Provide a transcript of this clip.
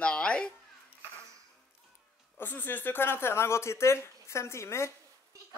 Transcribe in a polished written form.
Nei. Åssen syns du karantena har gått hittil? 5 timer?